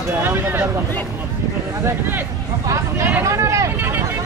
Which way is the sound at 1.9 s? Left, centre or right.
Right.